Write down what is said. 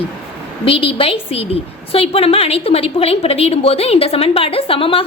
BD by CD. So இப்போ நம்ம அனைத்து மதிப்புகளையும் பிரதியிடும் போது இந்த சமன்பாடு சமமாக.